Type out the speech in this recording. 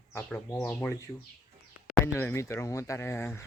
આપણે મોવા મળીશું. ફાઇનલી મિત્રો, હું અત્યારે.